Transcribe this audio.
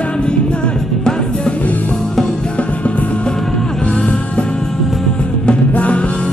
Caminar hacia el mismo lugar.